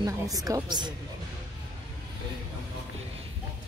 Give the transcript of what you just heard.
Nice cups.